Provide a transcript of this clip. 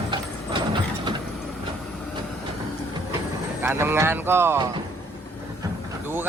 การทำงานก็ ดู